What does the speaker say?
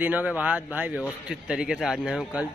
दिनों के बाद भाई व्यवस्थित तरीके से आज नहीं हूँ कल।